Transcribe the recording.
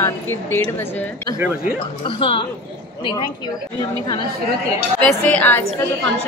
रात के 1:30 बजे है। 1:30 बजे? हाँ, नहीं, thank you. अभी हमने खाना शुरू किया। वैसे आज का जो फंक्शन।